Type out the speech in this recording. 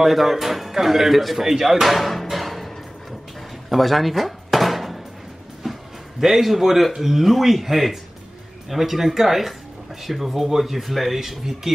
Ik kan er even eentje uit. En waar zijn die voor? Deze worden loeiheet. En wat je dan krijgt, als je bijvoorbeeld je vlees of je kip.